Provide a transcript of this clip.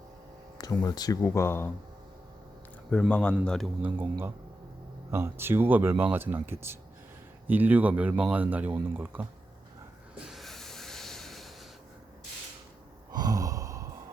정말 지구가 멸망하는 날이 오는 건가? 아, 지구가 멸망하진 않겠지. 인류가 멸망하는 날이 오는 걸까?